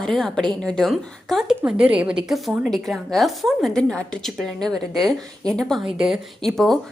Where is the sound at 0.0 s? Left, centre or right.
Centre.